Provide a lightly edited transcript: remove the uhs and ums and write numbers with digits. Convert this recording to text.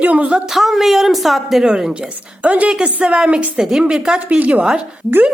Videomuzda tam ve yarım saatleri öğreneceğiz. Öncelikle size vermek istediğim birkaç bilgi var. Gün